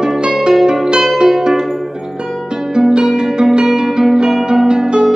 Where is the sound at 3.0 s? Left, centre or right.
Centre.